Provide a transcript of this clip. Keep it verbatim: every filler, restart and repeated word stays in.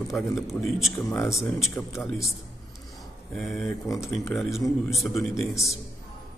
Propaganda política, mas anticapitalista, é, contra o imperialismo estadunidense.